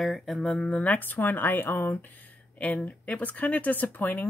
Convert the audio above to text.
And then the next one I own, and it was kind of disappointing.